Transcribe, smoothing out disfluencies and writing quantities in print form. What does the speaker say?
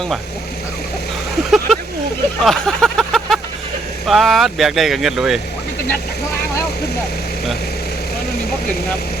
งมา ปาดแบกได้กับเงินเลย มันจะยัดจากข้างล่างแล้วขึ้นน่ะ เออ มันมีพวกขึ้นครับ